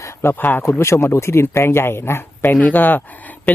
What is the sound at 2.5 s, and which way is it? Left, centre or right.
Speech, left.